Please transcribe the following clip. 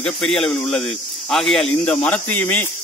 மிகப்பெரிய அளவில் உள்ளது. ஆகையால் இந்த மரத்தையுமே